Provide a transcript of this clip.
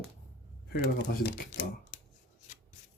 팩에다가 다시 넣겠다.